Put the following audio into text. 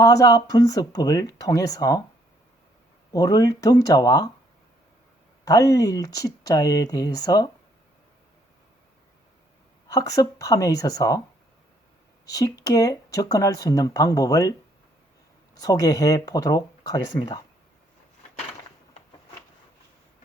사자 분석법을 통해서 오를 등자와 달릴 치자에 대해서 학습함에 있어서 쉽게 접근할 수 있는 방법을 소개해 보도록 하겠습니다.